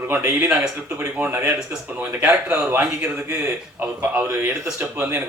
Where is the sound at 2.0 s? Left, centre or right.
Right.